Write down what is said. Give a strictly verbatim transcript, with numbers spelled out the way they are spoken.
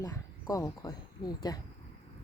ล่ะกล้องข่อยนี่จ้ะ